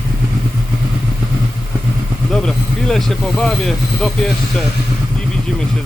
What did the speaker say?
Dobra, chwilę się pobawię, dopieszczę i widzimy się.